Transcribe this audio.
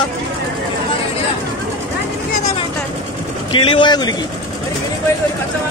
കിളി പോയ കുലുക്കി.